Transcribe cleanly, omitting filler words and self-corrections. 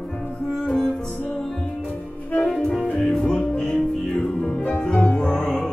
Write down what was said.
They would give you the world.